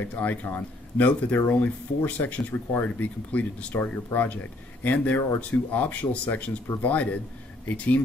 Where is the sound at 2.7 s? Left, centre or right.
Left.